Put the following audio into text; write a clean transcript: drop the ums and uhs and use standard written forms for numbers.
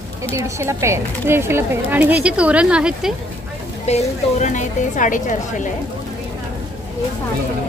हे 150ला पेर. 150ला पेर. आणि हे जे तोरण आहेत ते? बेल तोरण आहे, ते 450ला आहे. हे 600.